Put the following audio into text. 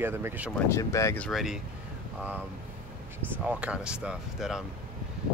Together, making sure my gym bag is ready, just all kind of stuff that I'm